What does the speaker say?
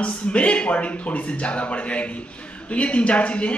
मेरे अकॉर्डिंग थोड़ी सी ज्यादा बढ़ जाएगी। तो ये तीन चार चीजें हैं।